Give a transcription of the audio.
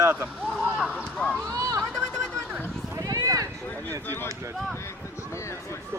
Рядом. А нет, Дима, блядь.